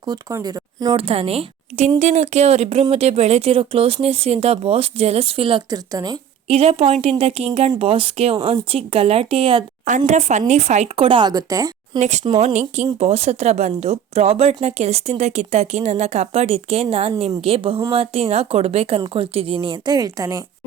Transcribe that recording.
ಕೂತ್ಕೊಂಡಿರೋ ನೋಡ್ತಾನೆ. ದಿನದಿನಕ್ಕೆ ಅವರಿಬ್ಬರ ಮಧ್ಯೆ ಬೆಳೆದಿರೋ ಕ್ಲೋಸ್ನೆಸ್ ಇಂದ boss jealous feel ಆಗ್ತಿರ್ತಾನೆ. ಇದೇ ಪಾಯಿಂಟ್ ಇಂದ ಕಿಂಗ್ ಅಂಡ್ ಬಾಸ್ಗೆ ಒಂದ್ ಚಿಕ್ಕ ಗಲಾಟೆ, ಅಂದ್ರೆ ಫನ್ನಿ ಫೈಟ್ ಕೂಡ ಆಗುತ್ತೆ. Next morning king boss ಹತ್ರ ಬಂದು, ರಾಬರ್ಟ್ನ ಕೆಲಸದಿಂದ ಕಿತ್ತಾಕಿ ನನ್ನ ಕಾಪಾಡಿದ್ಕೆ ನಾನು ನಿಮಗೆ ಬಹುಮತಿನ ಕೊಡ್ಬೇಕು ಅನ್ಕೊಳ್ತಿದ್ದೀನಿ ಅಂತ ಹೇಳ್ತಾನೆ.